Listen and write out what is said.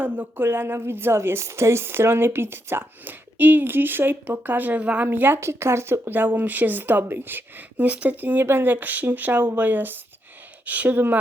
No kolana widzowie, z tej strony Pizza. I dzisiaj pokażę wam, jakie karty udało mi się zdobyć. Niestety nie będę krzyczał, bo jest 7.